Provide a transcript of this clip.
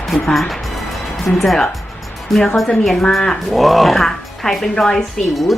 เห็นไหม มันจะแบบเนื้อเขาจะเนียนมากนะคะ ใครเป็นรอยสิว